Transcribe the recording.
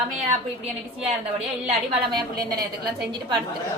சமையல் அப்படி இப்படி எனக்கு பிஸியா இருந்தபடியா இல்லாடி வளமையா பிள்ளை இந்த நேரத்துக்குலாம் செஞ்சுட்டு படுத்துருவோம்.